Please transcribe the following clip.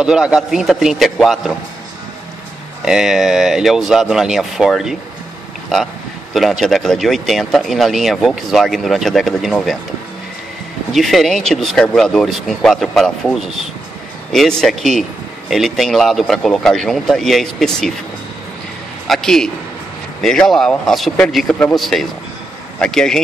H3034, ele é usado na linha Ford, tá? Durante a década de 80 e na linha Volkswagen durante a década de 90. Diferente dos carburadores com 4 parafusos, esse aqui ele tem lado para colocar junta e é específico. Aqui, veja lá, ó, a super dica para vocês. Ó. Aqui a gente